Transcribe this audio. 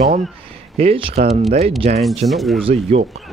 Hech qanday jangchini o'zi yo'q.